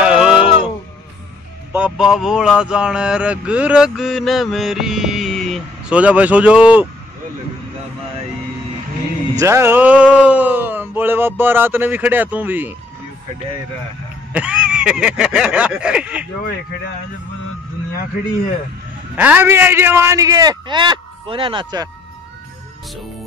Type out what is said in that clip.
हो। बाबा भोला जाने रग रग ने मेरी। सो जा भाई, सो जाओ। जय हो भोले बाबा, रात ने भी खड़िया तू भी। खड़िया ही रहा है। यो ही खड़ा है जब दुनिया खड़ी है। हैं भी आइडिया मान गए हैं? कौन है नाचा?